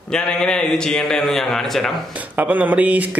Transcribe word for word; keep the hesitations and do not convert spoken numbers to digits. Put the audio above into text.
ഞാൻ എങ്ങനെയാണ് ഇത് ചെയ്യേണ്ടതെന്ന് ഞാൻ കാണിച്ചു തരാം. അപ്പം നമ്മുടെ ഈ